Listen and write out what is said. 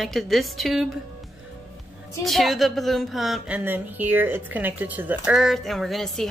Connected this tube to the balloon pump, and then here it's connected to the earth, and we're gonna see